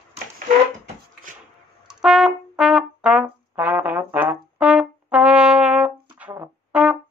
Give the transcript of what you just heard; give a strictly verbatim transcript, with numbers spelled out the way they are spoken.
(no speech)